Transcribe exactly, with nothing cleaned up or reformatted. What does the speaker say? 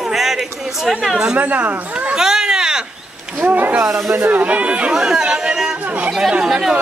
Ne, dejte něco jednodušší. Ramena. Kolena! Říkala ramena. Kolena, ramena. Ramena.